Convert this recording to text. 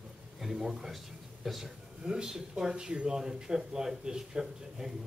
Any more questions? Yes, sir. Who supports you on a trip like this trip to England?